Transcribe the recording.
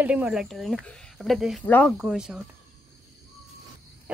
Remodel later, after this vlog goes out.